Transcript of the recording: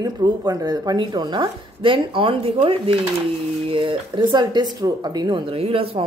Prove பண்ணிட்டோம்னா, then on the whole the result is true அப்படின்னு வந்துடும். யூலர்ஸ்.